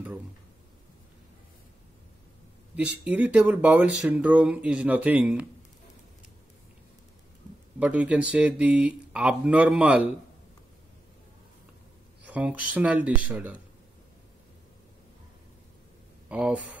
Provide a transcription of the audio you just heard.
This irritable bowel syndrome is nothing but we can say the abnormal functional disorder of